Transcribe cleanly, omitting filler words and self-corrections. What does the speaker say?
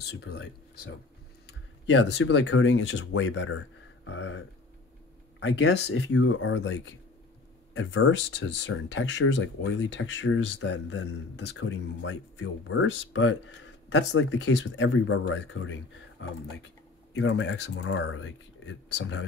Superlite. So yeah, the Superlite coating is just way better. I guess if you are like adverse to certain textures, like oily textures, then this coating might feel worse, but that's like the case with every rubberized coating. Like even on my XM1R, like it sometimes